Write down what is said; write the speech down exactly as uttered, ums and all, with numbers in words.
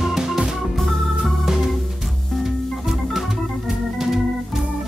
(no speech)